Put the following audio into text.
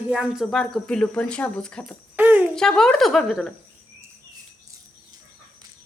हे आमचं बारकं पिलू पण शाबूच खातं. शाबू आवडतो बाबी तुला?